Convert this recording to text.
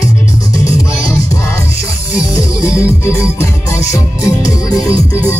Grandpa shark, do do do do do do, Grandpa shark, do do do do do do.